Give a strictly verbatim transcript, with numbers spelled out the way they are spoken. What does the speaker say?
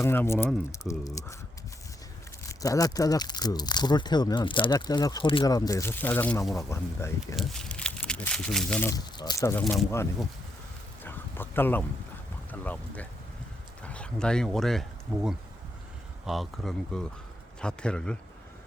짜작나무는 그 짜작짜작 그 불을 태우면 짜작짜작 소리가 난다 해서 짜작나무라고 합니다. 이게. 근데 지금 이거는 짜작나무가 아니고 자, 박달나무입니다. 박달나무인데 자, 상당히 오래 묵은 아, 그런 그 자태를.